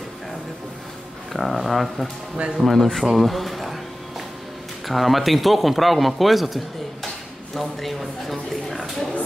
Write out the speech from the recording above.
Caraca. Mas não chora. Cara, mas tentou comprar alguma coisa? Não tem ônibus, não tem nada.